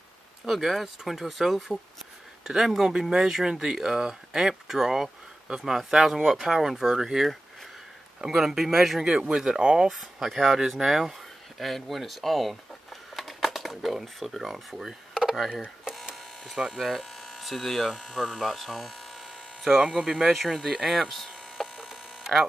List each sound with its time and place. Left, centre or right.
0.5 s speech: centre; by 9.8 s right
9.8 s speech: centre
16.7 s speech: centre
20.3 s speech: centre
21.7 s hum: centre